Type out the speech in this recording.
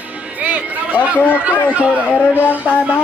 Okay, so ready ang time.